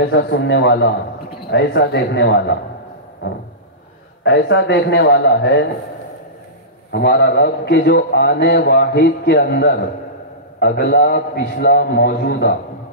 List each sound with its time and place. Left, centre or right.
0.1 s a man's voice: left
4.2 s a man's voice: left
6.9 s a man's voice: left